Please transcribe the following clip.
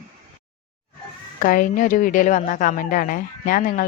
കഴിഞ്ഞ ഒരു വീഡിയോയിൽ വന്ന കമൻറ്റാണ്. ഞാൻ നിങ്ങളുടെ